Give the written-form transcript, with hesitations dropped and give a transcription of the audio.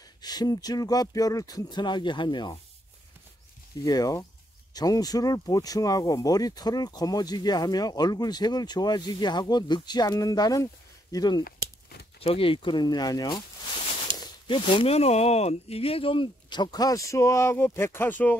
힘줄과 뼈를 튼튼하게 하며, 이게요, 정수를 보충하고 머리털을 검어지게 하며 얼굴색을 좋아지게 하고 늙지 않는다는 이런 저게 있거든요. 이게 보면은 이게 좀 적하수하고 백하수어.